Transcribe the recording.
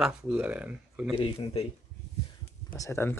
Parafuso, galera. Foi junto aí. Pra acertar no.